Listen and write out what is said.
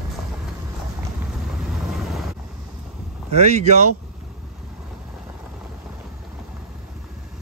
There you go.